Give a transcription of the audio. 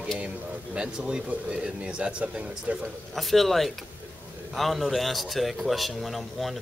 Game mentally, but I mean, is that something that's different? I feel like I don't know the answer to that question when I'm on the